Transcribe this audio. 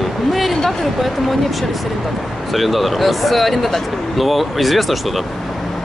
Мы арендаторы, поэтому они общались с арендатором. С арендатором, да? С арендодателем. Но вам известно что-то?